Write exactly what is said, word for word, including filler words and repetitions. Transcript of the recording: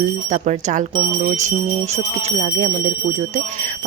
তারপর চাল কুমড়ো, ঝিঙে, এসব কিছু লাগে আমাদের পুজোতে।